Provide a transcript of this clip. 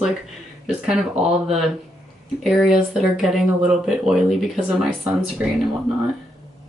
Like just kind of all the areas that are getting a little bit oily because of my sunscreen and whatnot.